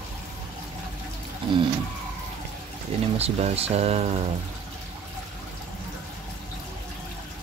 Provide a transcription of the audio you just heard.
Ini masih basah.